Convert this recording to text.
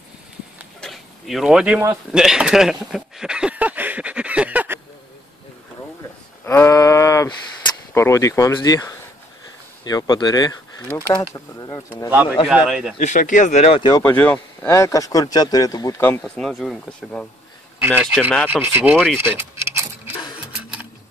Įrodymas. Parodyk vamzdį. Jau padarei. Nu ką čia padariau, čia nežinau. Labai gerą raidę. Iš akies dariau, atėjau, pažiūrėjau. Kažkur čia turėtų būt kampas. Nu, žiūrim, kas čia gauna. Mes čia metam svorį tai.